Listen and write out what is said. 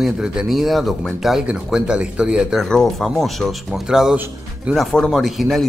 Muy entretenida, documental que nos cuenta la historia de tres robos famosos mostrados de una forma original y